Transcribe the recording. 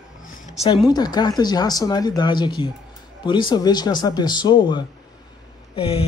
Sai muita carta de racionalidade aqui. Por isso eu vejo que essa pessoa